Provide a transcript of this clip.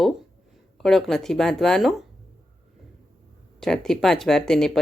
કડક નથી બાંધવાનો. 4થી 5 વાર તેને.